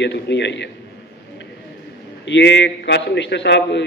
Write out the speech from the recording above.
है तो उतनी आई है। ये कासिम निश्तर साहब।